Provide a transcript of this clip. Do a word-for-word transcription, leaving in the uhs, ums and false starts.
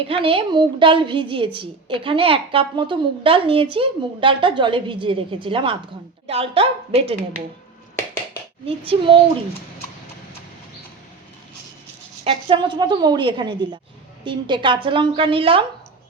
এখানে মুগ ডাল ভিজিয়েছি, এখানে এক কাপ মতো মুগ ডাল নিয়েছি। মুগ ডালটা জলে ভিজিয়ে রেখেছিলাম আধ ঘন্টা। ডালটা বেটে নেব। নিচ্ছি মৌরি, এক চামচ মতো মৌরি এখানে দিলাম। তিনটে কাঁচা লঙ্কা নিলাম।